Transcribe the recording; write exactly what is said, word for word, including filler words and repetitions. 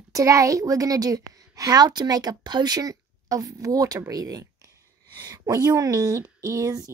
Today we're gonna do how to make a potion of water breathing. What you'll need is